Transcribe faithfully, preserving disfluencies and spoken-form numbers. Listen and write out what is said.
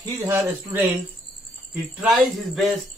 His her students, he tries his best.